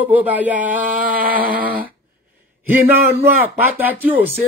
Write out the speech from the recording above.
Bó bá yá. Iná inú àpáta tí ò ṣe.